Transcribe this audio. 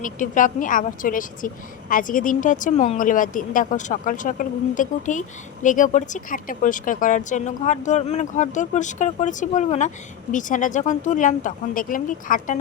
একটি ব্লগ নিয়ে আবার চলে এসেছি। আজকে দিনটা হচ্ছে মঙ্গলবার দিন। দেখো সকাল সকাল ঘুম থেকে উঠেই লেগে পড়েছি খাটটা পরিষ্কার করার জন্য। ঘর দোর পরিষ্কার করেছি বলবো না, বিছানা যখন তুললাম তখন দেখলাম কি খাটটা।